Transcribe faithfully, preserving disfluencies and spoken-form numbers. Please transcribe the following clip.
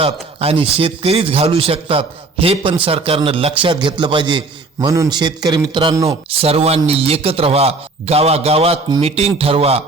आणि शेतकरीच घालू शकतात, हे पण सरकारनं लक्षात घेतलं पाहिजे. म्हणून शेतकरी मित्रांनो, सर्वांनी एकत्र व्हा, गावागावात मीटिंग ठरवा.